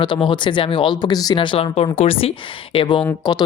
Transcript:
অন্যতম হচ্ছে যে আমি অল্প কিছু চীনা হাঁস লালন পালন করছি এবং কত।